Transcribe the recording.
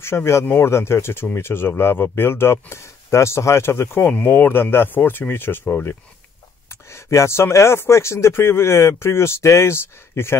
We had more than 32 meters of lava buildup. That's the height of the cone, more than that, 40 meters probably. We had some earthquakes in the previous days. You can